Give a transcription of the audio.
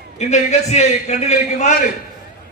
இந்த நிகழ்ச்சியை கண்டுகளிக்குமாறு.